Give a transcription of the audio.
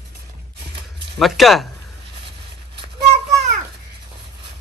مكة.